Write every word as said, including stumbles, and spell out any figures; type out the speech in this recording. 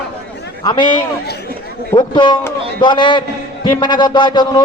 আমি উক্ত দলের টিম ম্যানেজার দলকে অনুরোধ।